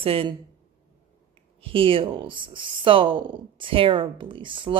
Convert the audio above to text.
Heals so terribly slow.